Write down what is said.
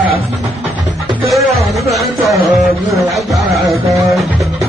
Kéwàá nínú ẹ̀tọ́ mi ò lágbára ẹ̀kọ́.